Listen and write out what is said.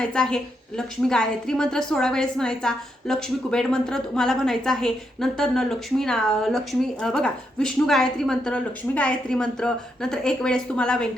आहे. लक्ष्मी गायत्री मंत्र 16 वेळेस म्हणायचा, लक्ष्मी कुबेर मंत्र तुम्हाला म्हणायचा आहे. नंतर न लक्ष्मी बघा, विष्णू गायत्री मंत्र, लक्ष्मी गायत्री मंत्र, नंतर एक वेळेस तुम्हाला.